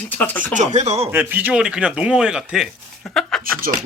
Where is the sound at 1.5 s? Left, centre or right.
Centre.